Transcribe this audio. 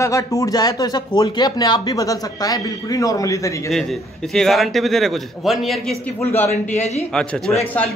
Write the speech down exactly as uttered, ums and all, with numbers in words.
अगर टूट जाए तो इसे खोल के अपने आप भी बदल सकता है, बिल्कुल ही नॉर्मली तरीके से। जी जी। इसकी गारंटी भी दे रहे कुछ? वन ईयर की इसकी फुल गारंटी है जी। अच्छा, अच्छा। पूरे एक साल।